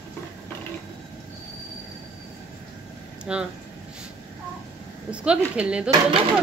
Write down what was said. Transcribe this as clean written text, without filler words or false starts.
हाँ, उसको भी खेलने दो, दोनों को।